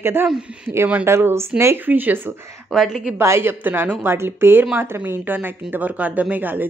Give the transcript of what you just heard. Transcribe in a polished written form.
కదా, ఏమంటారు snake fishes, వాటికి బాయ్ చెప్తున్నాను. వాటి పేరు మాత్రం ఏంటో నాకు ఇంతవరకు అర్థమే కాలేదు.